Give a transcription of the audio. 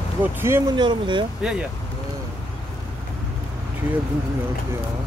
이거 뒤에 문 열으면 돼요? 예, 예. 네. 뒤에 문 좀 열을게요.